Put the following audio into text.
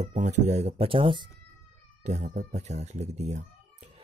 5 हो जाएगा 50, तो यहाँ पर 50 लिख दिया।